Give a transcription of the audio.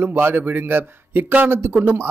வாழ விடுங்க. எக்காரணத்து கொண்டும்.